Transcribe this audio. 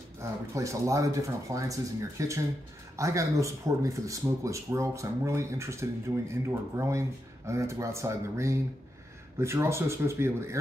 Replace a lot of different appliances in your kitchen. I got it most importantly for the smokeless grill because I'm really interested in doing indoor grilling. I don't have to go outside in the rain. But you're also supposed to be able to air